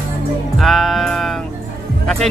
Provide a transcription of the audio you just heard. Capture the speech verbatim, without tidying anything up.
Ang kasi.